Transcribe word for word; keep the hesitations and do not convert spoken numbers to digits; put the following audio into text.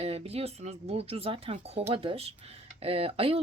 Biliyorsunuz burcu zaten kovadır. Ay.